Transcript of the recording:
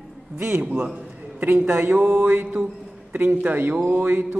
Vírgula, 38, 38.